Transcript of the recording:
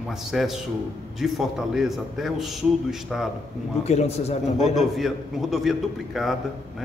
Um acesso de Fortaleza até o sul do estado, com rodovia, né? Com rodovia duplicada, né?